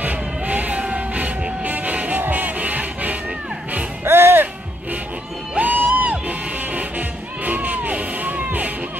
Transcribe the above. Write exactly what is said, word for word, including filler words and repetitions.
Hey!